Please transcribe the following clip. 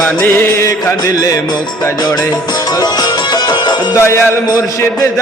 বাণী, কাঁদিলে মুক্তা জড়ে। দয়াল মুর্শিদ।